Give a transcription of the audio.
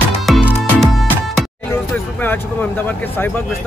दोस्तों, इस वक्त मैं आ चुका हूँ अहमदाबाद के शाहीबाग।